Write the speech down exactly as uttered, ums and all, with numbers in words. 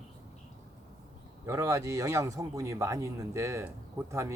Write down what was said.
여러 가지 영양 성분이 많이 있는데 고타민.